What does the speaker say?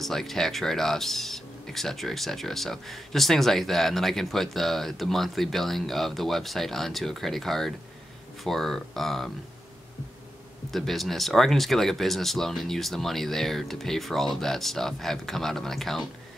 Like tax write-offs, etc., etc. So just things like that. And then I can put the monthly billing of the website onto a credit card for the business, or I can just get like a business loan and use the money there to pay for all of that stuff, have it come out of an account.